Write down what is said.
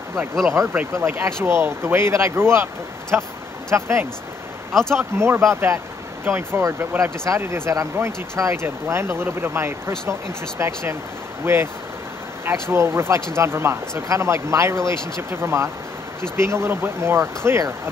like little heartbreak, but like actual, the way that I grew up, tough, tough things. I'll talk more about that going forward, but what I've decided is that I'm going to try to blend a little bit of my personal introspection with actual reflections on Vermont. So kind of like my relationship to Vermont, just being a little bit more clear.